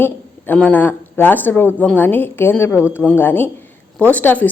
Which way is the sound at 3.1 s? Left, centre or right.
Left.